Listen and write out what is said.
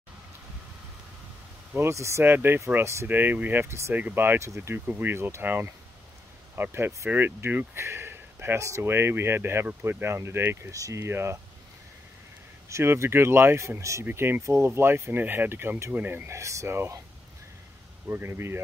Well, it's a sad day for us today. We have to say goodbye to the Duke of Weaseltown. Our pet ferret Duke passed away. We had to have her put down today because she lived a good life and she became full of life, and it had to come to an end. So we're going to be